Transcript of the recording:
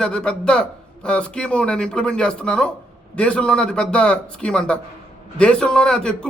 అది పెద్ద స్కీము నేను ఇంప్లిమెంట్ చేస్తున్నాను, దేశంలోనే అది పెద్ద స్కీమ్ అంట. దేశంలోనే అతి ఎక్కువ.